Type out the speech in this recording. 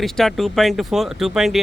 Crysta 2.4, 2.